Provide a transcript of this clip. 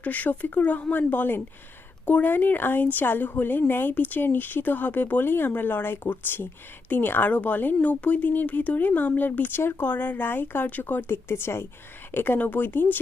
শফিকুর রহমান বলেন, কোরআনের আইন চালু হলে ন্যায় বিচার নিশ্চিত হবে বলেই আমরা লড়াই করছি। তিনি আরও বলেন, 90 দিনের ভিতরে মামলার বিচার করার রায় কার্যকর দেখতে চাই। 91 দিন।